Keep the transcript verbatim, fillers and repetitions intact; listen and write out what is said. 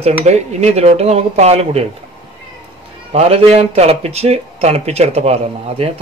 ഉണ്ട്. ഇനി ഇതിലോട്ട് നമുക്ക് പാലും കൂടി ഒഴിക്കാം. പാലത് ഞാൻ തിളപ്പിച്ച് തണുപ്പിച്ചെടുത്ത പാലാണ്. ആദ്യം.